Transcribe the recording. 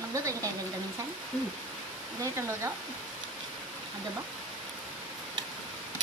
Magluto din kayo ganito minsan? Mm. Ganito luto? Adobo?